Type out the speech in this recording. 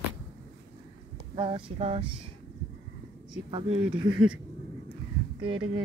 ゴシゴシ。尻尾ぐるぐる。ぐるぐる。